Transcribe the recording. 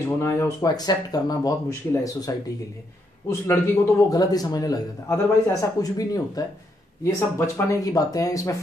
होना या उसको एक्सेप्ट करना बहुत मुश्किल है सोसाइटी के लिए। उस लड़की को तो वो गलत ही समझने लग जाता है। अदरवाइज ऐसा कुछ भी नहीं होता है, ये सब बचपने की बातें हैं, इसमें।